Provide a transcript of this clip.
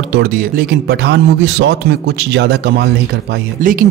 तोड़ दिए, लेकिन पठान मूवी साउथ में कुछ ज्यादा कमाल नहीं कर पाई है। लेकिन